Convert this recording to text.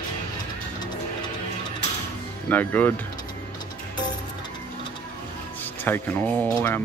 No good. It's taken all our